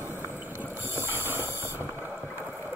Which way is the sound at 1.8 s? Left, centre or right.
Right.